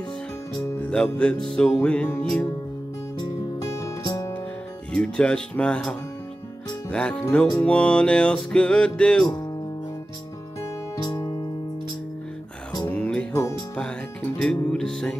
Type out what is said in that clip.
Love that's so in you. You touched my heart like no one else could do. I only hope I can do the same.